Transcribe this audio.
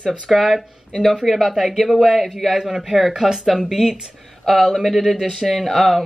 Subscribe, and don't forget about that giveaway. If you guys want a pair of custom Beats, limited edition.